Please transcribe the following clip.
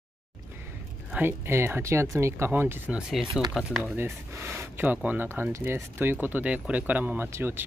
はい、8月3日本日の清掃活動です。今日はこんな感じです。ということで、これからも街を